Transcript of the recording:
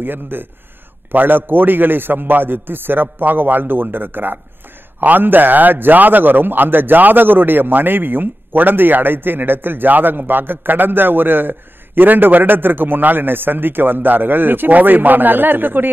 உயர்ந்து பல கோடிகளை சம்பாதித்து சிறப்பாக வாழ்ந்து கொண்டிருக்கிறார். அந்த ஜாதகரும் அந்த ஜாதகருடைய மனைவியும் குழந்தையை அழைத்து என்னிடத்தில் ஜாதகம் பார்க்க கடந்த ஒரு 2 வருடத்திற்கு முன்னால் என்னை சந்திக்க வந்தார்கள். கோவை மாநகரத்தில்.